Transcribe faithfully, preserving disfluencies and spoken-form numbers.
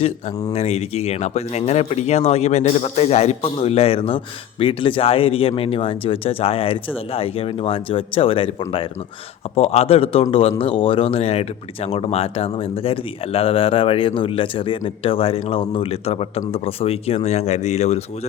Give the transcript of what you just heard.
അങ്ങനെ ഇരിക്കുകയാണ്. അപ്പോൾ ഇതിനെങ്ങനെ പിടിക്കാൻ നോക്കിയപ്പോൾ എൻ്റെ കയ്യിൽ പ്രത്യേകിച്ച് അരിപ്പൊന്നും ഇല്ലായിരുന്നു. വീട്ടിൽ ചായ അരിക്കാൻ വേണ്ടി വാങ്ങിച്ച് വെച്ച, ചായ അരിച്ചതല്ല, അരിക്കാൻ വേണ്ടി വാങ്ങിച്ച് വെച്ച ഒരു അരിപ്പുണ്ടായിരുന്നു. അപ്പോൾ അതെടുത്തുകൊണ്ട് വന്ന് ഓരോന്നിനായിട്ട് പിടിച്ച് അങ്ങോട്ട് മാറ്റാമെന്നും എന്ന് കരുതി. അല്ലാതെ വേറെ വഴിയൊന്നുമില്ല. ചെറിയ നെറ്റോ കാര്യങ്ങളോ ഒന്നുമില്ല. ഇത്ര പെട്ടെന്ന് പ്രസവിക്കുമെന്ന് ഞാൻ കരുതിയില്ല. ഒരു സൂചന.